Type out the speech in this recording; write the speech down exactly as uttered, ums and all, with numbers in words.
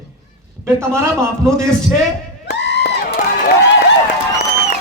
બે તમારા બાપનો દેશ છે?